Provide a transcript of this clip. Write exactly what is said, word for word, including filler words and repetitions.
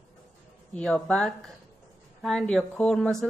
your back and your core muscles.